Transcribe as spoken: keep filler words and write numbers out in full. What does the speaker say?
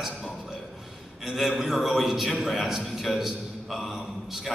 Basketball player. And then we were always gym rats because um, Scott.